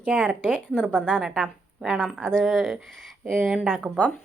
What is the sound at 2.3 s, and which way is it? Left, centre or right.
Speech, centre.